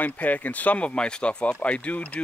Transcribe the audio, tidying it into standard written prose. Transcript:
I'm packing some of my stuff up. I do